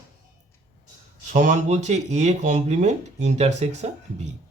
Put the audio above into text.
সমান বলছে এ complement intersection B.